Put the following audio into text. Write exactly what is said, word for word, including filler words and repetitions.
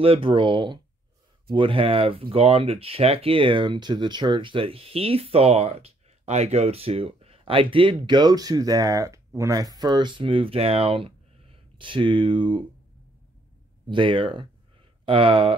Liberal would have gone to check in to the church that he thought I go to. I did go to that when I first moved down to there. Uh,